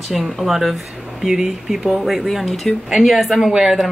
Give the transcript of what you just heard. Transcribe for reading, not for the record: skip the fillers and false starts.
Watching a lot of beauty people lately on YouTube. And yes, I'm aware that I'm